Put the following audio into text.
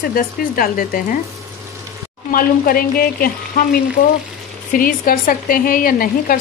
से 10 पीस डाल देते हैं। मालूम करेंगे कि हम इनको फ्रीज़ कर सकते हैं या नहीं कर।